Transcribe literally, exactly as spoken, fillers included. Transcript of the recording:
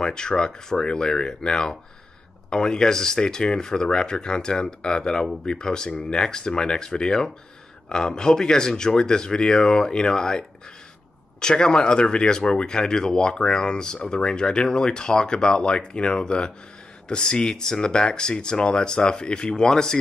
My truck for a Lariat. Now, I want you guys to stay tuned for the Raptor content uh, that I will be posting next in my next video. Um, hope you guys enjoyed this video. You know, I check out my other videos where we kind of do the walk rounds of the Ranger. I didn't really talk about like, you know, the, the seats and the back seats and all that stuff. If you want to see